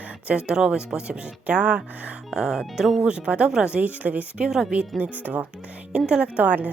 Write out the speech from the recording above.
Це здоровий спосіб життя, дружба, доброзичливість, співробітництво, інтелектуальне.